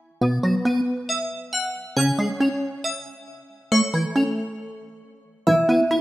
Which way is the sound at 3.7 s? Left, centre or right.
Centre.